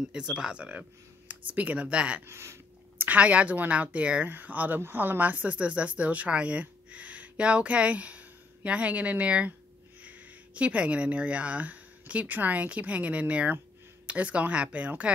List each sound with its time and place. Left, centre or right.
0.1 s speech: centre
2.2 s speech: right
3.0 s a woman's voice: centre